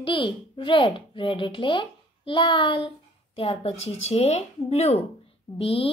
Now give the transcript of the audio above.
D, red. Red એટલે લાલ. ત્યાર પછી છે બ્લુ. બી.